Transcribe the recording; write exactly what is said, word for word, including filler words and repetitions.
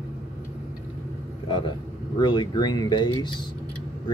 Got a really green base.